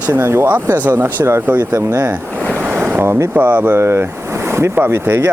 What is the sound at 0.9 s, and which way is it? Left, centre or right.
Speech, right.